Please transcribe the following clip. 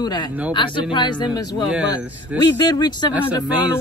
That. Nope, I surprised them as well. Yes, but we did reach 700 followers.